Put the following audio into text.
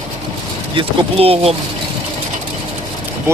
дископлугом.